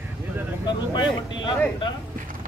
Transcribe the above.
ఒక్క రూపాయి వడ్డీ లేకుండా.